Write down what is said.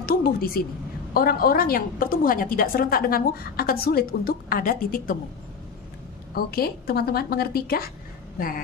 Tumbuh di sini. Orang-orang yang pertumbuhannya tidak serentak denganmu akan sulit untuk ada titik temu. Oke, teman-teman, mengertikah? Baik.